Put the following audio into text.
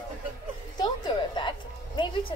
Don't throw it back. Maybe to